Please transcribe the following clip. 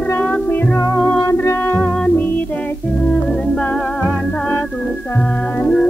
รักไม่ร้อนรานมีแต่ชื่นบานพาสุขสันต์